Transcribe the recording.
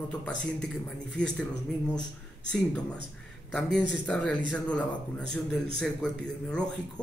Otro paciente que manifieste los mismos síntomas. También se está realizando la vacunación del cerco epidemiológico.